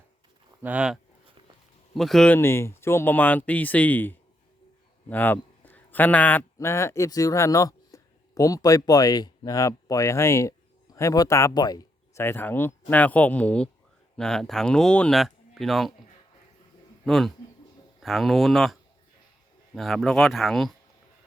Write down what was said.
นะฮะ เมื่อคืนนี่ช่วงประมาณตี 4นะครับ ขนาดนะฮะ FC ทุกท่านเนาะ ผมไปปล่อยนะครับ ปล่อยให้พ่อตาปล่อย ใส่ถังหน้าคอกหมู นะฮะถังนู้นนะพี่น้อง นู่น ถังนู้นเนาะ นะครับ แล้วก็ถัง